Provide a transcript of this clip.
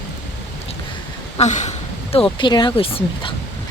아, 또 uphill을 하고 있습니다.